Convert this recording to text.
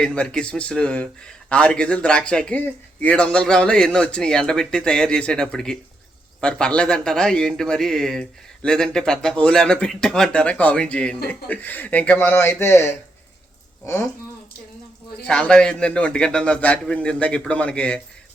మరి కిస్మిస్లు 6 కేజీలు ద్రాక్షకి 700 గ్రాములు ఎన్నో వచ్చినాయి ఎండబెట్టి తయారు చేసేటప్పటికి. మరి పర్లేదంటారా ఏంటి మరి, లేదంటే పెద్ద హోల్ అయినా పెట్టామంటారా? కామెంట్ చేయండి. ఇంకా మనం అయితే చాలా ఏంటంటే 1:30 దాటిపోయింది. ఇందాక ఇప్పుడు మనకి.